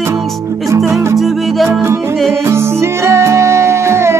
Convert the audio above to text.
Things is still to be done in this city.